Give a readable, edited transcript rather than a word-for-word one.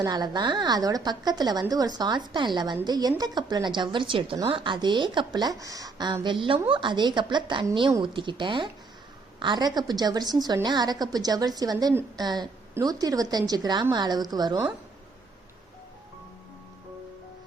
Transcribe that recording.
அதனால தான் அதோட பக்கத்தில் வந்து ஒரு சாஸ்பேனில் வந்து எந்த கப்பில் நான் ஜவ்வரிசி எடுத்தனோ அதே கப்பில் வெல்லமும் அதே கப்பில் தண்ணியும் ஊற்றிக்கிட்டேன். அரை கப்பு ஜவ்வரிசின்னு சொன்னேன். அரை கப்பு ஜவ்வரிசி வந்து 125 கிராம் அளவுக்கு வரும்.